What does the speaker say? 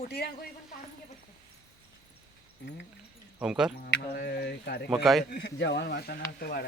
मोठी रांगोळी पण काढून घे पटकन. ओमकार, मग काय? जेवण वाटणार.